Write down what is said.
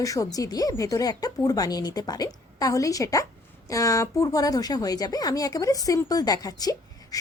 সবজি দিয়ে ভেতরে একটা পুর বানিয়ে নিতে পারেন, তাহলেই সেটা পুর ভরা ধোসা হয়ে যাবে। আমি একেবারে সিম্পল দেখাচ্ছি।